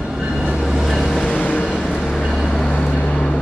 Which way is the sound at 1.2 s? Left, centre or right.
Left.